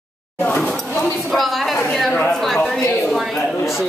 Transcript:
Well, I had to get up at 5:30 this morning.